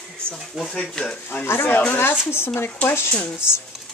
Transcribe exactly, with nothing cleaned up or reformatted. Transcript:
So We'll take the onions out. I don't, don't ask me so many questions.